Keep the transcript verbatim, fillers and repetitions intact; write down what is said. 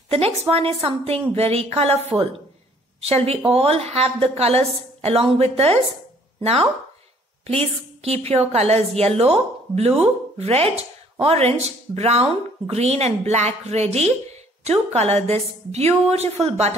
The next one is something very colorful. Shall we all have the colors along with us? Now, please keep your colors yellow, blue, red, orange, brown, green and black ready to color this beautiful butterfly.